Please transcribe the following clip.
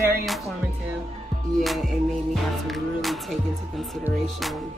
Very informative. Yeah, it made me have to really take into consideration.